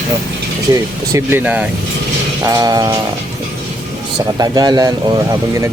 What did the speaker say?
No? Kasi posible na sa katagalan or habang.